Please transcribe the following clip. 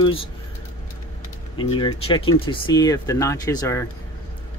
And you're checking to see if the notches are